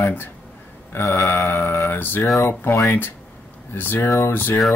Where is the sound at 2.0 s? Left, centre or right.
Left.